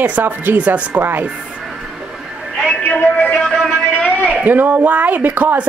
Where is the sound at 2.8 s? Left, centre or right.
Left.